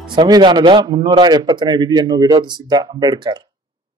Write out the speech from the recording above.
ಸಂವಿಧಾನದ 370ನೇ ವಿಧಿಯನ್ನು ವಿರೋಧಿಸಿದ್ದ ಅಂಬೇಡ್ಕರ್.